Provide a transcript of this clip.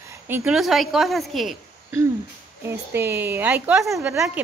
Incluso hay cosas que, hay cosas, ¿verdad? Que